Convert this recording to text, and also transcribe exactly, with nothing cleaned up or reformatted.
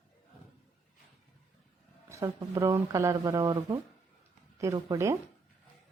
ಸ್ವಲ್ಪ brown colour ಬರೋವರೆಗೂ ತಿರುಕೊಡಿ.